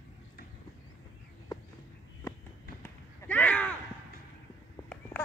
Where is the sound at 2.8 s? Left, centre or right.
Centre.